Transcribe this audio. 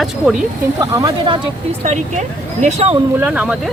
কাজ করি, কিন্তু আমাদের আজ 31 তারিখে নেশা উন্মূলন আমাদের।